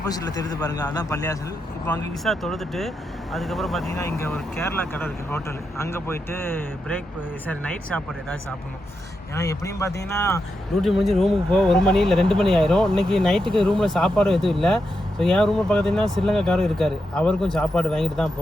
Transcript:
ஆப்போசிட்டில் தெரியுது பாருங்கள், அதான் பள்ளியாசல். இப்போ அங்கே இசா தொழுதுட்டு அதுக்கப்புறம் பார்த்தீங்கன்னா இங்கே ஒரு கேரளா கடை இருக்குது, ஹோட்டல். அங்கே போயிட்டு நைட் சாப்பாடு ஏதாவது சாப்பிட்ணும். ஏன்னா எப்படியும் பார்த்தீங்கன்னா டியூட்டி முடிஞ்சு ரூமுக்கு போக 1 மணி இல்லை 2 மணி ஆயிரும். இன்றைக்கி நைட்டுக்கு ரூமில் சாப்பாடும் எதுவும் இல்லை. ஸோ என் ரூமில் பக்கத்துனா ஸ்ரீலங்காக்காரரும் இருக்கார், அவருக்கும் சாப்பாடு வாங்கிட்டு தான்.